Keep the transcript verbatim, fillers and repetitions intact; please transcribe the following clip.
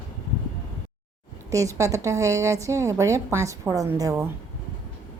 তেজপাতাটা হয়ে গেছে, এবারে পাঁচ ফোড়ন দেব।